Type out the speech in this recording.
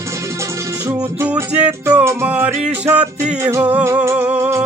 শুধু যে তোমারই সাথী হই।